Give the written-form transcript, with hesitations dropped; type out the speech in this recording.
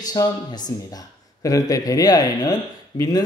실천했습니다. 그럴 때 베레아에는 믿는